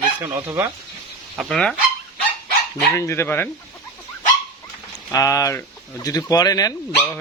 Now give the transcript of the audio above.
Discount, অথবা আপনারা booking দিতে পারেন। আর যদি পরে নেন, বড়।